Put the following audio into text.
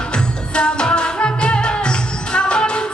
যাবার আগে আমার।